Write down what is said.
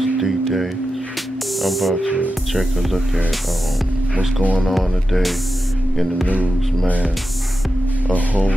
D-Day. I'm about to take a look at what's going on today in the news, man. A whole